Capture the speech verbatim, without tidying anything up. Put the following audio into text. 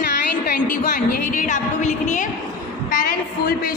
Nine twenty one, यही date आपको भी लिखनी है। Parent full page.